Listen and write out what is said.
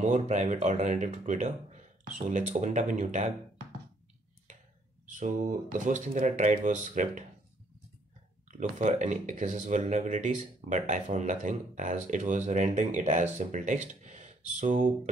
More private alternative to Twitter. So let's open it up a new tab. So the first thing that I tried was Scrypt. Look for any XSS vulnerabilities, but I found nothing as it was rendering it as simple text. So